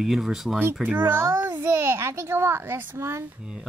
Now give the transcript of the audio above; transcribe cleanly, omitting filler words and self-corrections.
Universe line pretty well. Throws it. I think I want this one. Yeah.